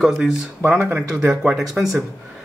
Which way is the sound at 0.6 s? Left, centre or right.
Right.